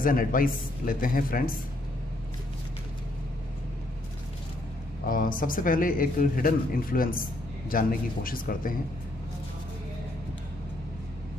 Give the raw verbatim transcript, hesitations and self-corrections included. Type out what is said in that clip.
And advice लेते हैं friends. सबसे पहले एक हिडन इन्फ्लुएंस जानने की कोशिश करते हैं।